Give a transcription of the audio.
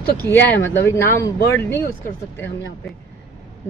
तो किया है, मतलब नाम वर्ड नहीं यूज कर सकते हम यहाँ पे।